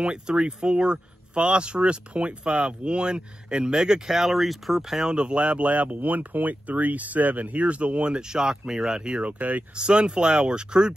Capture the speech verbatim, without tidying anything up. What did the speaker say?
point three four, phosphorus zero point five one, and megacalories per pound of Lablab one point three seven. Here's the one that shocked me right here, okay? Sunflowers, crude